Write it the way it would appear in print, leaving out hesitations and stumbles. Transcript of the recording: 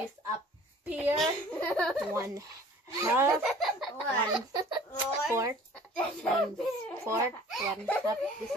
Is a pear, one half, one fourth, one fourth, one half. This.